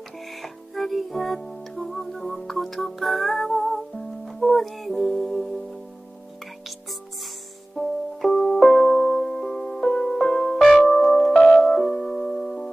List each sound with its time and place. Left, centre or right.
0.2 s music: centre
7.7 s music: centre